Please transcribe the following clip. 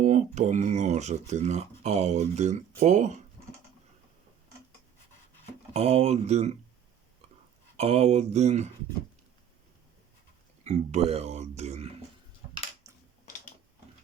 Помножити на А1О, А1, А1, Б1.